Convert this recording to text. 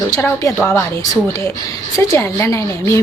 ခြေထောက်ပြတ်သွားပါတယ်ဆိုတဲ့စစ်ကျန်လက်နက်နဲ့မြေ။